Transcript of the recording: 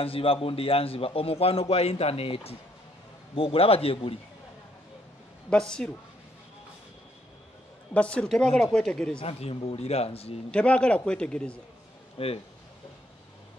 Yanziba, gundi yanziba. Omukwano gwa intaneti gwogulaba gyeguli? Basiru, basiru, tebaagala kwetegereza. Anti mbuulira nze. Tebaagala kwetegereza.